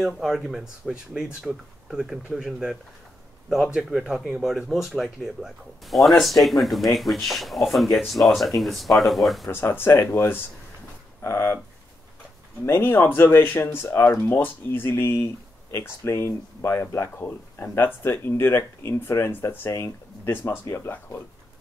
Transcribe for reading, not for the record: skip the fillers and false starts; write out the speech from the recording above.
Arguments which leads to the conclusion that the object we are talking about is most likely a black hole. Honest statement to make, which often gets lost, I think this is part of what Prasadh said, was many observations are most easily explained by a black hole. And that's the indirect inference that's saying this must be a black hole.